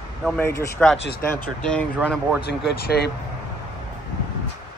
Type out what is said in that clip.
No major scratches, dents, or dings. Running boards in good shape.